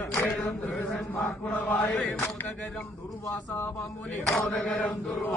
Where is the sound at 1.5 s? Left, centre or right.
Left.